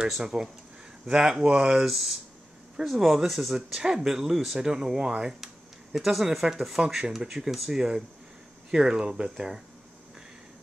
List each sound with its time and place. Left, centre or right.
0.2 s speech: centre
3.5 s speech: centre